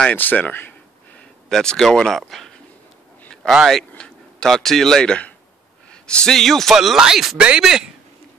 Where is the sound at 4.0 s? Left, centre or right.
Centre.